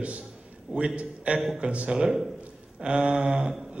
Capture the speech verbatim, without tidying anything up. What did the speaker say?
With echo canceller. Uh,